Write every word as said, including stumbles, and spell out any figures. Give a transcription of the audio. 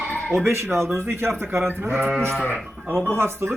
O beşini aldığımızda iki hafta karantinada tutmuştuk. Ama bu hastalık